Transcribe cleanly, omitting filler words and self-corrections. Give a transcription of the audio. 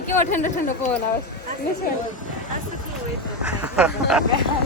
કેવો ઠંડો ઠંડો પવન આવે છે.